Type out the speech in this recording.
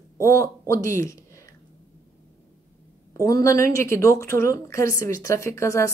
O değil. Ondan önceki doktorun karısı bir trafik kazası.